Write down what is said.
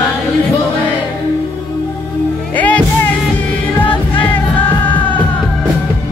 Une forêt et des îles au trésor.